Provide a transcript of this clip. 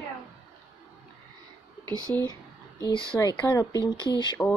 You can see it's like kind of pinkish or.